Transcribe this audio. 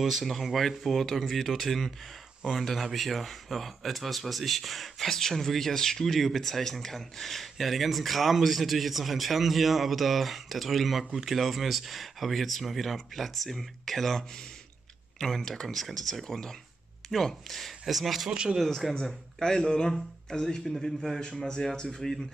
Noch ein Whiteboard irgendwie dorthin. Und dann habe ich hier ja etwas, was ich fast schon wirklich als Studio bezeichnen kann. Ja, den ganzen Kram muss ich natürlich jetzt noch entfernen hier, aber da der Trödelmarkt gut gelaufen ist, habe ich jetzt mal wieder Platz im Keller. Und da kommt das ganze Zeug runter. Ja, es macht Fortschritte, das Ganze. Geil, oder? Also ich bin auf jeden Fall schon mal sehr zufrieden.